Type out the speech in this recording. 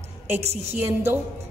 Exigiendo.